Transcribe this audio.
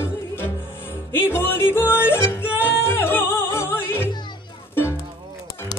Igual, igual que hoy.